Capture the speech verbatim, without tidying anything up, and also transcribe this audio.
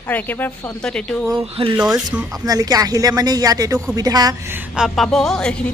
আৰু একেবাৰে ফ্ৰণ্টত এইটো লজ, আপোনালোকে আহিলে মানে ইয়াত এইটো সুবিধা পাব এইখিনি।